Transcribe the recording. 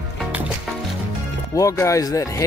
Well, guys, that